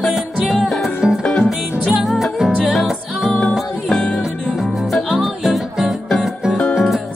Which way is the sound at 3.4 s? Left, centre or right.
Centre.